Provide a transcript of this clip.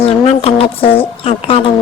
அண்ணன் தங்கச்சி, அக்கா.